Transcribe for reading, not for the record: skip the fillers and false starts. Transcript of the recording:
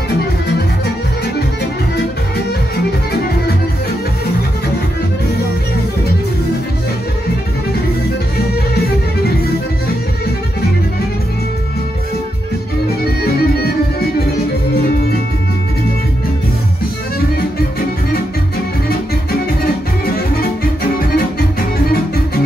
(no speech)